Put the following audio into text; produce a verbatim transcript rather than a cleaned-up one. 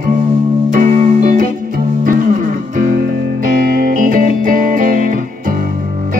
(no speech)